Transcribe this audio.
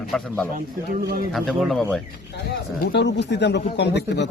Percent ভালো, শান্তিপূর্ণভাবে। Voter উপস্থিতি আমরা খুব কম দেখতে পাচ্ছি।